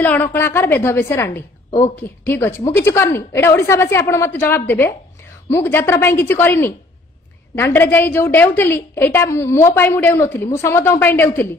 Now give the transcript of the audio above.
ଅଣକଳାକାର ବେଧବେଶ ରାଣ୍ଡି। ଓକେ, ଠିକ ଅଛି, ମୁଁ କିଛି କରିନି। ଏଇଟା ଓଡ଼ିଶାବାସୀ ଆପଣ ମତେ ଜବାବ ଦେବେ। ମୁଁ ଯାତ୍ରା ପାଇଁ କିଛି କରିନି। ଦାଣ୍ଡରେ ଯାଇ ଯୋଉ ଡେଉଥିଲି, ଏଇଟା ମୋ ପାଇଁ ମୁଁ ଡେଉନଥିଲି, ମୁଁ ସମସ୍ତଙ୍କ ପାଇଁ ଡେଉଥିଲି।